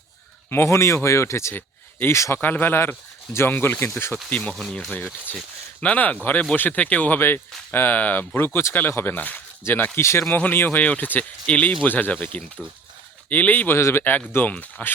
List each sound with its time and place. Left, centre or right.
0.5 s speech: left
2.4 s speech: left
4.5 s speech: centre; by 7.2 s left
7.2 s speech: left
13.7 s speech: left